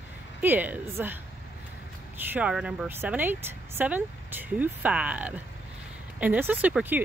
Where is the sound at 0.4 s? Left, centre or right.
Centre.